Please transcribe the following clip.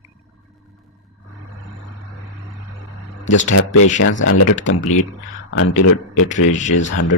Just have patience and let it complete until it reaches 100.